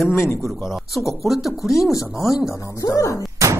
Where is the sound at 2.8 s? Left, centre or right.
Left.